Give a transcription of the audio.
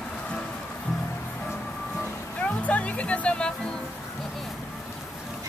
Girl, who told you you could get some of my food? Mm-mm.